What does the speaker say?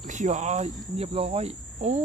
เรียบร้อย โอ้